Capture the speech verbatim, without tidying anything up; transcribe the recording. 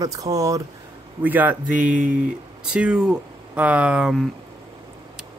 That's called. We got the two um,